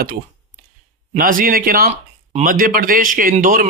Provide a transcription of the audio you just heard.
नाज़रीन किराम, मध्य प्रदेश के इंदौर।